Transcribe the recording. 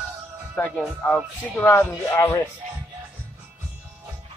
Second, I'll seek around our risk.